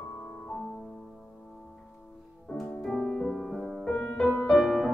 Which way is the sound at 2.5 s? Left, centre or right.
Centre.